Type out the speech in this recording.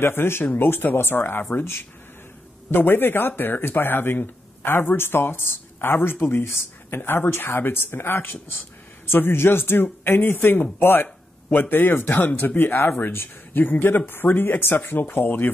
Definition, most of us are average. The way they got there is by having average thoughts, average beliefs, and average habits and actions. So if you just do anything but what they have done to be average, you can get a pretty exceptional quality of